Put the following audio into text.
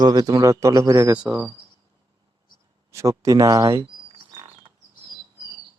তোমরা তলে পড়ে গেছো, শক্তি নাই।